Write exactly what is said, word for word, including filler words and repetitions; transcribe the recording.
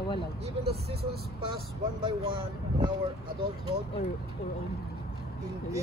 Even the seasons pass one by one in our adulthood. Or, or on. In